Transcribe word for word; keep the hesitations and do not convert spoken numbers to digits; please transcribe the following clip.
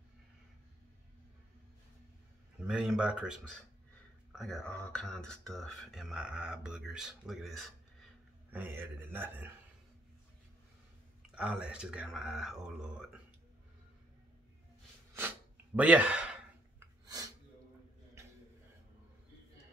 A million by Christmas. I got all kinds of stuff in my eye boogers. Look at this. I ain't editing nothing. All that's just got in my eye. Oh, Lord. But yeah.